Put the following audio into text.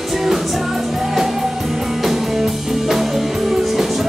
To touch me, you're gonna lose control.